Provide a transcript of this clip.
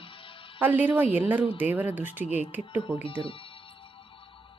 ಅಲ್ಲಿರುವ ಎಲ್ಲರೂ ದೇವರ ದೃಷ್ಟಿಗೆ ಕೆಟ್ಟು ಹೋಗಿದ್ದರು.